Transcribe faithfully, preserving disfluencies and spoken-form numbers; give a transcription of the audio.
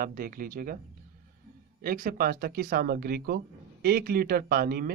आप देख लीजिएगा। एक से पाँच तक की सामग्री को एक लीटर पानी में।